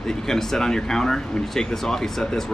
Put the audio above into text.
that you kind of set on your counter. When you take this off, you set this